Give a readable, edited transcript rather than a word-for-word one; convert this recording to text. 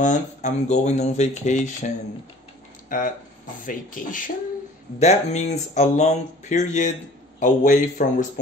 Month I'm going on vacation. Vacation? That means a long period away from